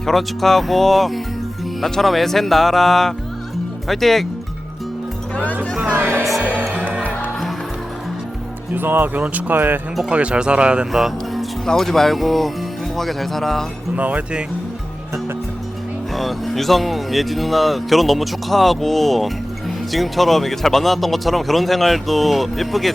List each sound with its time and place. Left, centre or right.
0.0 s speech: centre
5.9 s music: right
8.7 s speech: right
10.1 s speech: centre
10.9 s music: centre
11.6 s speech: centre
13.9 s speech: right
16.1 s speech: centre